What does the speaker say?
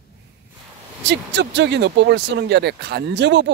직접적인 어법을 쓰는 게 아니라 간접어법.